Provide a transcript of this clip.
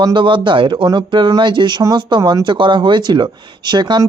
বন্দ্যোপাধ্যায়ের অনুপ্রেরণায় যে সমস্ত মঞ্চ করা হয়েছিল সেখান।